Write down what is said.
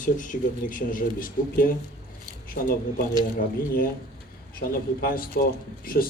Czcigodny księże biskupie, szanowny panie rabinie, szanowni państwo, wszyscy.